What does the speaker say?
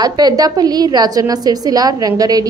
Peddapalli, Rajanna Sircilla, Rangareddy.